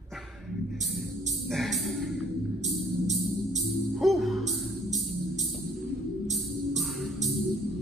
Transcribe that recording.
Whew.